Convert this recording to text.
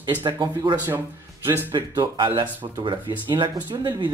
Esta configuración respecto a las fotografías. Y en la cuestión del video,